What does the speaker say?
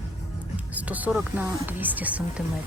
140 на 200 см.